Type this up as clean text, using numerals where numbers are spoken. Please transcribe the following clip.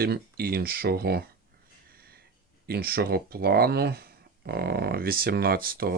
Іншого плану. 18.